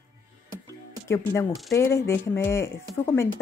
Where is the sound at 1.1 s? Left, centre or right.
Centre.